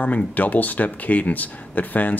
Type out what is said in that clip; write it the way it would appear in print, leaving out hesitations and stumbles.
Double-step cadence that fans